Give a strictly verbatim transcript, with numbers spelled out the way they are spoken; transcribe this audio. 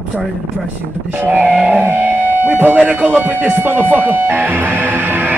I'm sorry to depress you, but this shit ain't L A. We political up in this motherfucker.